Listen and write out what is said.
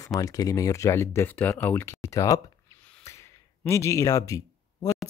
مال الكلمة يرجع للدفتر أو الكتاب. نيجي إلى B. What.